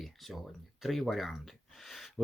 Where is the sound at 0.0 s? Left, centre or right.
Centre.